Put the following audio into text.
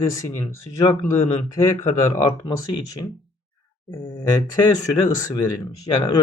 Maddesinin sıcaklığının T kadar artması için T süre ısı verilmiş. Yani